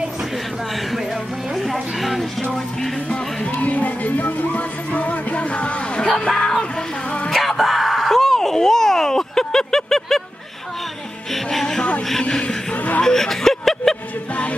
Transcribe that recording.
Come on! Come on! Come on! Oh, whoa!